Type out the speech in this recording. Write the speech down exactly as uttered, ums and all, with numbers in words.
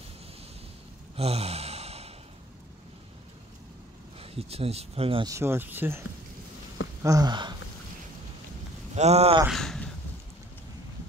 아, 이천십팔 년 시월 십칠 일. 아, 아.